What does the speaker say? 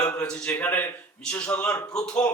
রয়েছে, যেখানে মিশা সওদাগর প্রথম।